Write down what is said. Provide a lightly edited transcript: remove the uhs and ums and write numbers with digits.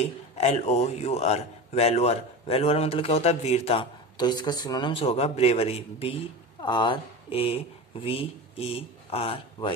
VALOUR, valour. Valour मतलब क्या होता है? वीरता। तो इसका सिनोनिम्स होगा ब्रेवरी, BRAVERY।